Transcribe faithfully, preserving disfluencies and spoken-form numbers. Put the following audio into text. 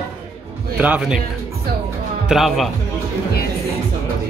Travnik. Trava. Yes.